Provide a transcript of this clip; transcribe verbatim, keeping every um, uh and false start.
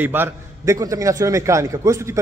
Bar, decontaminazione meccanica. Questo ti